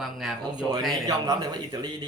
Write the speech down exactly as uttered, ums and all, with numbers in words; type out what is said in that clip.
ความงามต้อง โอ้โห ยกให้เลย อันนี้ยอมรับเลยว่าอิตาลี